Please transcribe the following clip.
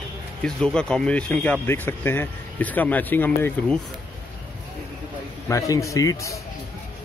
इस दो का कॉम्बिनेशन क्या आप देख सकते हैं। इसका मैचिंग हमने एक roof, matching seats.